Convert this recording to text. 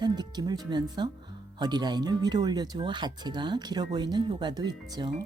느낌을 주면서 허리라인을 위로 올려주어 하체가 길어 보이는 효과도 있죠.